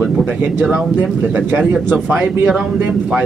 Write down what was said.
Will put a hedge around them. Let the chariots of fire be around them. Fire.